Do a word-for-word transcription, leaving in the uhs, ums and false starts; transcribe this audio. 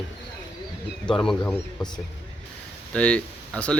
ধর্ম গ্রহণ করছে। তাই আসলে।